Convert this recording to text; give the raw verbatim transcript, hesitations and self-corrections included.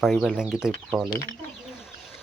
పై వెల్డింగ్కి తిప్పుకోవాలి.